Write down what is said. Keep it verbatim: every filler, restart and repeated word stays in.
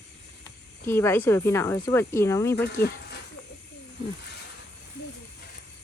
กีไว้เสือพี่น้องเอ้ยสิบ่อิ่มแล้วมีเพิ่นกิน